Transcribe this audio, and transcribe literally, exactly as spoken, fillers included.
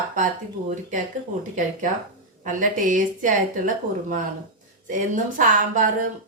ചപ്പാത്തി പൂരിക്കൊക്കെ കൂട്ടി കഴിക്കാം. നല്ല ടേസ്റ്റി ആയിട്ടുള്ള കുറുമാണ്. എന്നും സാമ്പാറും.